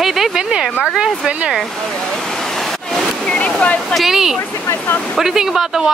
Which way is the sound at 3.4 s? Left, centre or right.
Left.